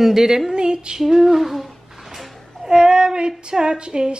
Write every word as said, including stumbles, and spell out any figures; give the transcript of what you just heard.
Didn't need you. Every touch is.